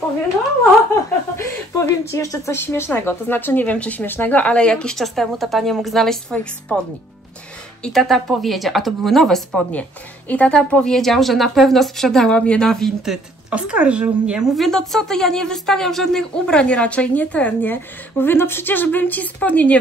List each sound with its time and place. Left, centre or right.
1.3 s a woman's voice: left
3.7 s speech: left
4.0 s speech: left; by 4.9 s centre
4.9 s a woman's voice: centre
6.7 s speech: centre
7.9 s a woman's voice: centre
9.7 s a woman's voice: left; by 12.3 s centre
12.3 s speech: centre
12.6 s speech: centre
13.5 s speech: centre
14.4 s speech: centre; by 17.7 s left
18.2 s a woman's voice: left